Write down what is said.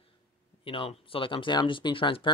You know, so like I'm saying, I'm just being transparent.